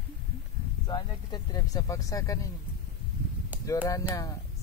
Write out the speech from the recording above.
Soalnya kita tidak bisa paksakan ini. Jorannya.